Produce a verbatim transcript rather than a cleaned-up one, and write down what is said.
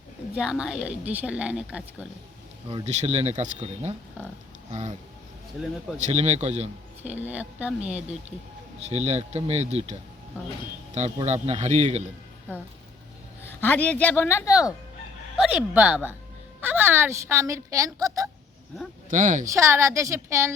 জামাই ওই ডিশের লাইনে কাজ করে। ও, ডিশের লাইনে কাজ করে না? হ্যাঁ। আর ছেলে মেয়ে কজন? ছেলে একটা, মেয়ে দুটি। ছেলে একটা, মেয়ে দুইটা। হ্যাঁ। তারপর আপনি হারিয়ে গেলেন। হ্যাঁ। হারিয়ে যাব না তো, ওরে বাবা, আমার স্বামীর ফ্যান কত, তাই সারা দেশে ফ্যান।